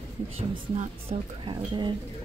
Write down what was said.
Make sure it's not so crowded.